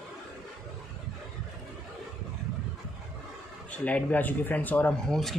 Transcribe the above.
Light भी आ चुकी है फ्रेंड्स। और हम होम स्क्रीन।